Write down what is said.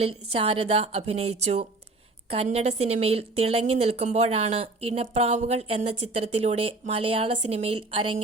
ശാരദ അഭിനയിച്ചു. കന്നഡ സിനിമയിൽ തിളങ്ങി നിൽക്കുമ്പോഴാണ് ഇണപ്രാവുകൾ എന്ന ചിത്രത്തിലൂടെ മലയാള സിനിമയിൽ.